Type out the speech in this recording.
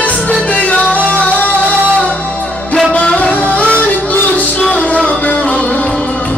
Este de ea, de mai tu sora mea.